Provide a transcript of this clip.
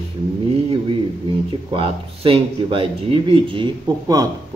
2024 sempre vai dividir por quanto?